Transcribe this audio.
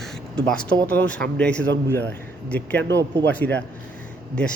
কিন্তু বাস্তবতা যখন সামনে আইসে তখন বোঝা যায় যে কেন প্রবাসীরা দেশে।